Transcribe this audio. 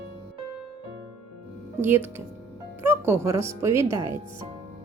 Дітки, про кого розповідається?